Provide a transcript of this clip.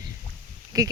કે.